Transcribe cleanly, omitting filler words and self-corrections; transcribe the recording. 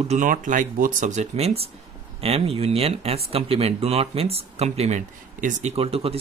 Do not like both subject means M union S complement, do not means complement, is equal to कति?